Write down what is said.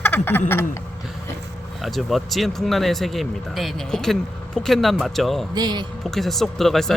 아주 멋진 풍란의 세계입니다. 네네. 포켓난 맞죠? 네. 포켓에 쏙 들어갈.